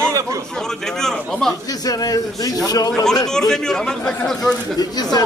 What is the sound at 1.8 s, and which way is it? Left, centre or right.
A man's voice, left.